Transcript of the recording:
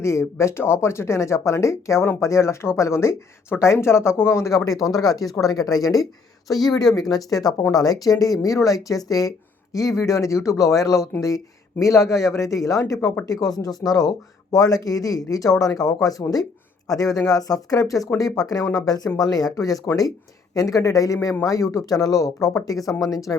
ఇది best opportunity అనే చెప్పాలండి. కేవలం 17 లక్షల రూపాయలకు ఉంది. సో టైం చాలా తక్కువగా ఉంది కాబట్టి తొందరగా తీసుకోవడానికి ట్రై చేయండి. సో ఈ వీడియో మీకు నచ్చితే తప్పకుండా లైక్ చేయండి. మీరు లైక్ చేస్తే ఈ వీడియో అనేది యూట్యూబ్లో వైరల్ అవుతుంది. మీలాగా ఎవరైతే ఇలాంటి ప్రాపర్టీ కోసం చూస్తున్నారో వాళ్ళకి ఇది రీచ్ అవ్వడానికి అవకాశం ఉంది. అదేవిధంగా సబ్స్క్రైబ్ చేసుకోండి, పక్కనే ఉన్న బెల్ సింబల్ని యాక్టివ్ చేసుకోండి. ఎందుకంటే డైలీ మేము మా యూట్యూబ్ ఛానల్లో ప్రాపర్టీకి సంబంధించిన